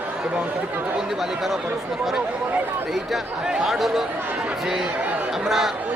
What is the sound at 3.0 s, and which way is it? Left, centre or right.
Speech, centre.